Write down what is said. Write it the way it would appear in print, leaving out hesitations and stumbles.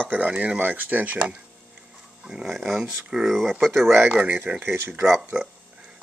On the end of my extension, and I unscrew. I put the rag underneath there in case you drop the